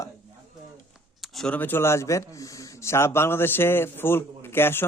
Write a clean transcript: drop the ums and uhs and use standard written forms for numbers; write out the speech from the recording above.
শোরুমে চলে আসবেন। সারা বাংলাদেশে ফুল ক্যাশ।